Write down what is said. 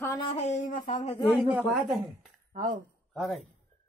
खाना है यही में सब है जो। यही में पात है। आओ। आ गई।